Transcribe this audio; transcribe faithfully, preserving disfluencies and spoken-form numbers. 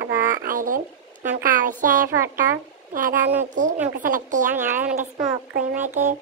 അപ്പോൾ അതിൽ നമുക്ക് ആവശ്യമായ ഫോട്ടോ ഏതാണെന്ന് നോക്കി നമുക്ക് സെലക്ട് ചെയ്യാം. ഞാൻ നമ്മുടെ സ്മോക്കുമായിട്ട്.